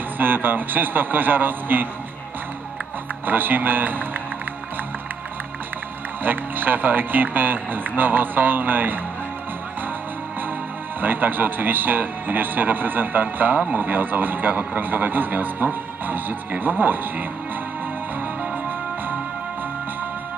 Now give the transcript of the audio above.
Pan Krzysztof Koziarowski. Prosimy szefa ekipy z Nowosolnej. No i także oczywiście wybierzcie reprezentanta, mówię o zawodnikach Okręgowego Związku Jeździeckiego w Łodzi.